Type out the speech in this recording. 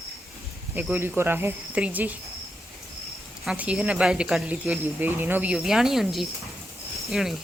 એક ઓલી કોરા હે ત્રીજી. આથી હે ને બહાર કાઢી લીધી ઓલી બેયની નવી વ્યાણી ને જી ઈણી.